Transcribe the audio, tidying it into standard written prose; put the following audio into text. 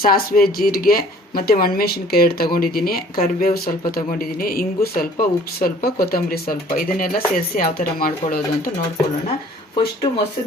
ಸಾಸಿವೆ, ಜೀರಿಗೆ ಮತ್ತು ಒಣಮೆಣ್ಸಿನ್ಕಾಯಿ ಎರಡು ತಗೊಂಡಿದ್ದೀನಿ. ಕರಿಬೇವು ಸ್ವಲ್ಪ ತಗೊಂಡಿದ್ದೀನಿ, ಇಂಗು ಸ್ವಲ್ಪ, ಉಪ್ಪು ಸ್ವಲ್ಪ, ಕೊತ್ತಂಬರಿ ಸ್ವಲ್ಪ. ಇದನ್ನೆಲ್ಲ ಸೇರಿಸಿ ಯಾವ ಥರ ಮಾಡ್ಕೊಳ್ಳೋದು ಅಂತ ನೋಡ್ಕೊಳ್ಳೋಣ. ಫಸ್ಟು ಮೊಸರು.